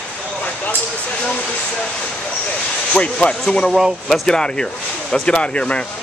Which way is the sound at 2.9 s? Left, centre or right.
Left.